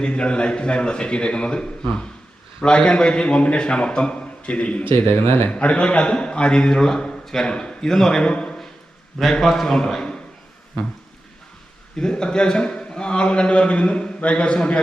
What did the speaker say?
രീതിയിലാണ് ലൈറ്റും കാര്യങ്ങളും സെറ്റ് ചെയ്തേക്കുന്നത്. Black and white കോമ്പിനേഷനാണ് മൊത്തം ചെയ്തിരിക്കുന്നത്. ചെയ്തേക്കുന്നത് അല്ലേ? അടുക്കളയ്ക്കകത്തും ആ രീതിയിലുള്ള കാര്യങ്ങളുണ്ട്. ഇതെന്ന് പറയുമ്പോൾ ബ്രേക്ക്ഫാസ്റ്റ് കൗണ്ടറായി. ഇത് അത്യാവശ്യം ആൾ രണ്ടുപേർക്ക് ഇരുന്ന് ബ്രേക്ക്ഫാസ്റ്റ് മറ്റു.